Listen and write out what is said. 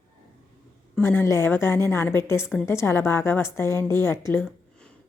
మనం లేవగానే నానబెట్టేసుకుంటే చాలా బాగా వస్తాయండి అట్లు.